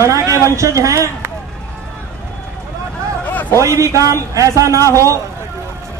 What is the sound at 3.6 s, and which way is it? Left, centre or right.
A man's voice, right.